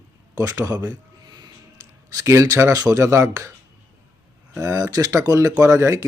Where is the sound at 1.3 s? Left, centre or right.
Right.